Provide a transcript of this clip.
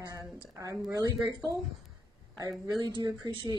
And I'm really grateful. I really do appreciate